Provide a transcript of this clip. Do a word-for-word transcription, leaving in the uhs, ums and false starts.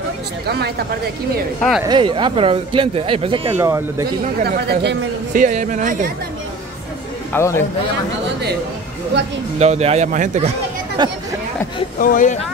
Cama, esta parte de aquí, mire. Ah, ey, ah, pero cliente, ay, pensé que los, los de aquí no, que no, esta parte de aquí hay menos. Sí, ahí hay menos gente. Allá también. ¿A dónde? ¿A dónde? Aquí. Donde haya más gente. Oh,